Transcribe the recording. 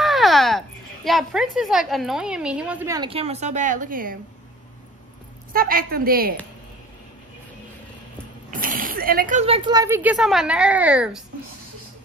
Yeah, Prince is like annoying me. He wants to be on the camera so bad. Look at him. Stop acting dead. And it comes back to life. He gets on my nerves.